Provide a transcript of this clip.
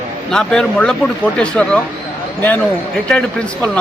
నా పేరు ముళ్లపూడి కోటేశ్వరరావు. నేను రిటైర్డ్ ప్రిన్సిపల్.